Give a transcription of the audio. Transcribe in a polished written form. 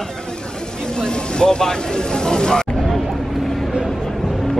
Bye bye.